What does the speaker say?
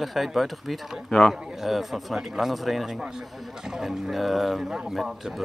Veiligheid buitengebied. Ja. Vanuit de Belangenvereniging. En met de